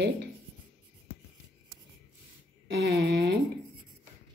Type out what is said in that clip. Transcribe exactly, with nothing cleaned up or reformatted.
And.